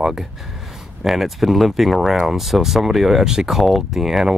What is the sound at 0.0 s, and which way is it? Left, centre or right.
Speech, centre.